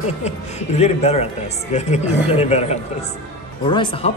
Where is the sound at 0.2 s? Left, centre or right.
Centre.